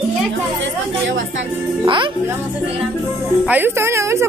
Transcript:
¿Ah? Ahí usted, doña Dulce.